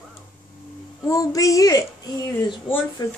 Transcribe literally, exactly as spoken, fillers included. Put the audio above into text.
will be it. He is one for